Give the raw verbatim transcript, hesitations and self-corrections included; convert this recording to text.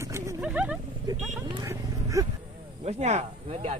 Geus nya. Nggak.